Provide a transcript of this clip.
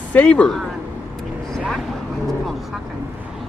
Savored. Exactly. It's called cockeyed.